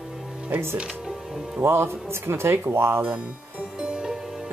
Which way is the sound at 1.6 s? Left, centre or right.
Right.